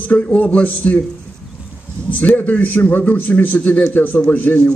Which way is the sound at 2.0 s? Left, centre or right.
Left.